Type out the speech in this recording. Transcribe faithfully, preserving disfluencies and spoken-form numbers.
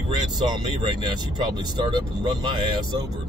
Red saw me right now, she'd probably start up and run my ass over.